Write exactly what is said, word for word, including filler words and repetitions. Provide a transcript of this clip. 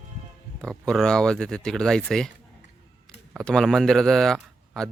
पोरं आवाज देते, तिकडे जायचं आहे. तुम्हाला मंदिराचा. आत.